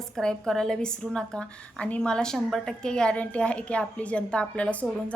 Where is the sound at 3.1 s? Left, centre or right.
Left.